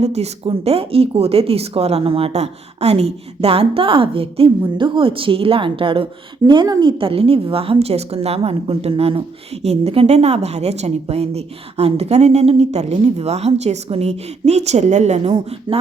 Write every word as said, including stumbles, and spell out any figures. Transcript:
తీసుకుంటే ఈ కోతే తీసుకోవాలన్నమాట అని. దాంతో ఆ వ్యక్తి ముందుకు వచ్చి ఇలా అంటాడు, నేను నీ తల్లిని వివాహం చేసుకుందాం అనుకుంటున్నాను, ఎందుకంటే నా భార్య చనిపోయింది, అందుకని నేను నీ తల్లిని వివాహం చేసుకుని నీ చెల్లెళ్ళను నా.